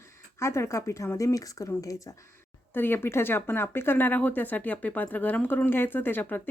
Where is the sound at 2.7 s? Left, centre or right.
Left.